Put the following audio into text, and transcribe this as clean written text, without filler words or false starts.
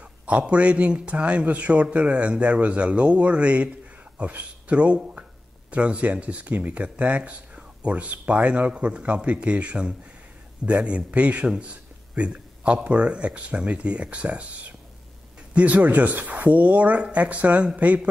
Operating time was shorter and there was a lower rate of stroke, transient ischemic attacks, or spinal cord complication than in patients with upper extremity access. These were just four excellent papers.